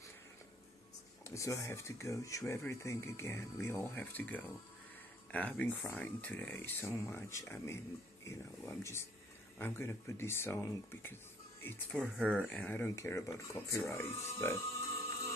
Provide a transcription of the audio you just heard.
So I have to go through everything again. We all have to go. I've been crying today so much. I mean, you know, I'm going to put this song because it's for her and I don't care about copyrights, but.